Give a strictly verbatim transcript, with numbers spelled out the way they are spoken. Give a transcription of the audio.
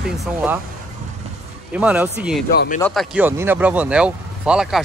Atenção lá. E, mano, é o seguinte, ó, menor tá aqui, ó, Nina Abravanel, fala.